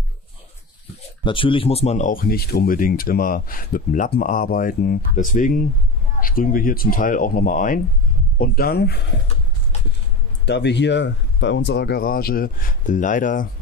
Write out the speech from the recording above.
Natürlich muss man auch nicht unbedingt immer mit dem Lappen arbeiten. Deswegen sprühen wir hier zum Teil auch nochmal ein. Und dann, da wir hier bei unserer Garage leider